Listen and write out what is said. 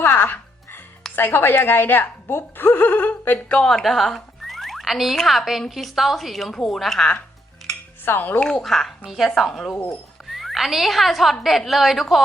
ค่ะ ใส่เข้าไปยังไงเนี่ย ปุ๊บ เป็นก้อนนะคะ อันนี้ค่ะเป็นคริสตัลสีชมพูนะคะ สองลูกค่ะ มีแค่สองลูก อันนี้ค่ะช็อตเด็ดเลยทุกคน